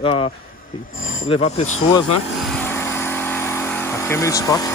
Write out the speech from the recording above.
levar pessoas, né? Aqui é meu estoque.